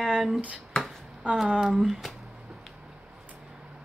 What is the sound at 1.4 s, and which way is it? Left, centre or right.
Speech, centre.